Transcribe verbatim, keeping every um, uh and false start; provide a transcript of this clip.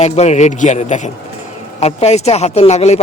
একবারে রেড গিয়ারে দেখেন। আর প্রাইসটা হাতের নাগালে।